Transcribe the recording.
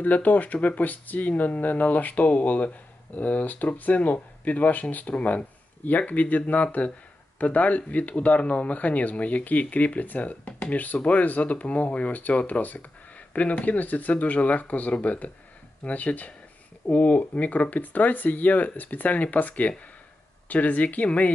Для того, щоб ви постійно не налаштовували струбцину під ваш інструмент. Як від'єднати педаль від ударного механізму, який кріпляться між собою за допомогою ось цього тросика? При необхідності це дуже легко зробити. Значить, у мікропідстройці є спеціальні паски, через які ми